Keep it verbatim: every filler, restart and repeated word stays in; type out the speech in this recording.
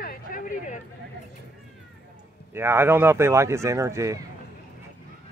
Chad, what are you doing? Yeah, I don't know if they like his energy.